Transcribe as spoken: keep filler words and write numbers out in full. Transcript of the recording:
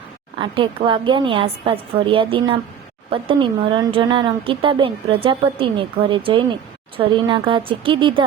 આઠેક વાગ્યાની આસપાસ ફરિયાદીના પત્ની મરણ જનાર અંકિતાબેન પ્રજાપતિને ઘરે જઈને છરીના ઘા ઝીકી દીધા.